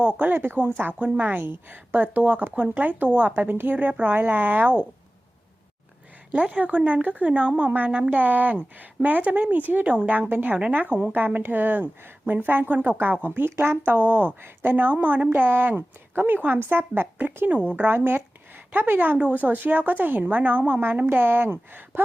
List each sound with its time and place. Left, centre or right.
0.2 s a woman's voice: right
6.3 s a woman's voice: centre